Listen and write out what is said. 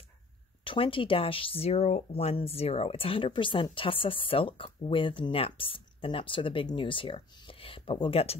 20-010. It's 100% Tussa silk with neps. The neps are the big news here, but we'll get to